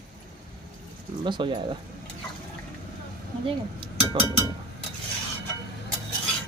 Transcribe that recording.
बस हो जाएगा। हो जाएगा। हो जाएगा।